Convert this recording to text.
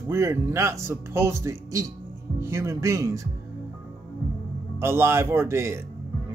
We are not supposed to eat human beings, alive or dead.